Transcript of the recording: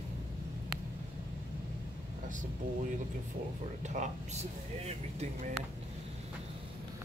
That's the bull you're looking for, for the tops and everything, man.